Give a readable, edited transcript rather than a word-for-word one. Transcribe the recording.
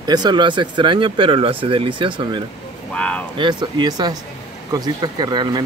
Eso lo hace extraño, pero lo hace delicioso, mira. Wow. Eso, y esas cositas que realmente